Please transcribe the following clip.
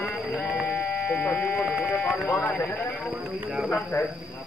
Ora jane kan tukang jahit.